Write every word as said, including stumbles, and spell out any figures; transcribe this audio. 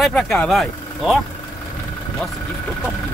Vai pra cá, vai. Ó. Nossa, aqui ficou top.